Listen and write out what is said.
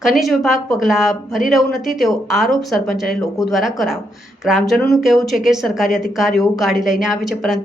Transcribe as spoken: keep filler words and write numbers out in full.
ખનીજ વિભાગ પગલાં ભરી રહ્યું નથી તેવો આરોપ સરપંચ અને લોકો દ્વારા કરાયો. ગ્રામજનોનું કહેવું છે કે સરકારી અધિકારીઓ ગાડી લઈને આવે છે, પરંતુ